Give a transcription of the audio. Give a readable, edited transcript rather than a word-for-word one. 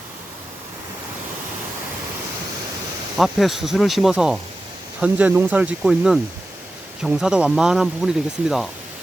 앞에 수수를 심어서 현재 농사를 짓고 있는 경사도 완만한 부분이 되겠습니다.